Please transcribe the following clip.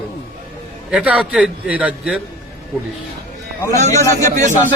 এটা হচ্ছে এই রাজ্যের পুলিশ।